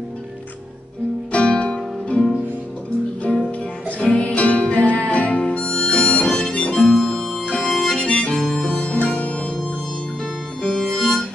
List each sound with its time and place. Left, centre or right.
1.3 s music: left
4.1 s music: left
5.4 s music: left
5.8 s harmonica: left
6.2 s harmonica: centre
6.5 s harmonica: left
6.8 s harmonica: centre
7.4 s harmonica: centre
8.6 s music: left
10.6 s harmonica: centre